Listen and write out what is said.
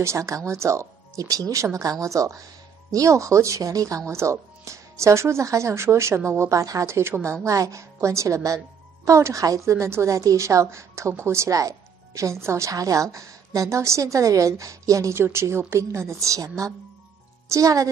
就想赶我走？你凭什么赶我走？你有何权利赶我走？小叔子还想说什么，我把他推出门外，关起了门，抱着孩子们坐在地上痛哭起来。人走茶凉，难道现在的人眼里就只有冰冷的钱吗？接下来的。